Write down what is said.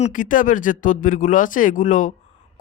কিতাবের যে তদবিরগুলো আছে এগুলো।